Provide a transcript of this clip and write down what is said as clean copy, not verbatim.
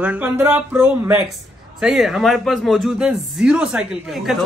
15 pro max सही है, हमारे पास मौजूद है जीरो साइकिल के।